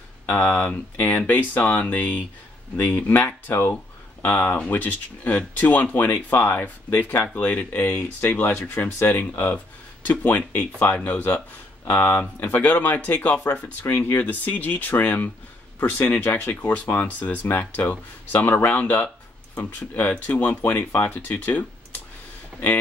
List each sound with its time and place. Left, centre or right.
0.4 s speech: left